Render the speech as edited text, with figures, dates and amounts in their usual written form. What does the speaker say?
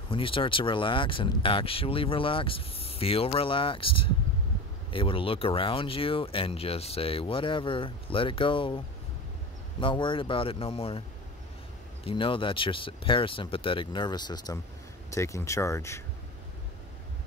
When you start to relax and actually relax, feel relaxed, able to look around you and just say, whatever, let it go. Not worried about it no more. You know that's your parasympathetic nervous system taking charge.